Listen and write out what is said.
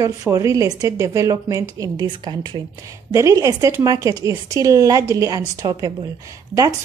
For real estate development in this country. The real estate market is still largely unstoppable. That's